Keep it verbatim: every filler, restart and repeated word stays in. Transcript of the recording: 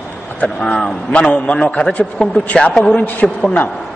అతను ఆ, మనం మనం కథ చెప్పుకుంటూ చేప గురించి చెప్పుకున్నాం.